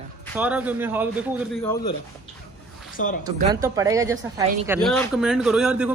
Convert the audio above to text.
सारा जो हाल देखो, उधर दिखाओ जरा सारा। तो गंद तो पड़ेगा जब सफाई नहीं करनी। यार आप कमेंट करो यार, देखो।